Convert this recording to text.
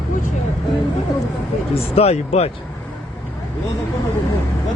Пизда, ебать.